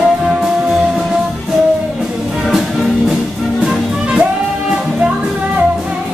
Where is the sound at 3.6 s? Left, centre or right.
Centre.